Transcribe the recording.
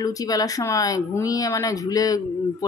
লুচি বেলার সময় ঘুমিয়ে মানে ঝুলে।